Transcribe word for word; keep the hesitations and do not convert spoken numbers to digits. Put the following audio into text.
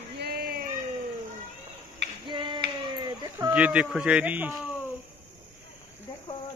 ये ये देखो, ये देखो शेरी। देखो।